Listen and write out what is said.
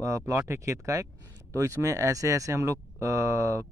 Plot है खेत का एक, तो इसमें ऐसे ऐसे हम लोग।